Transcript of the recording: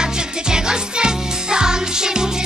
Gdy czegoś chce, to on się włóczy.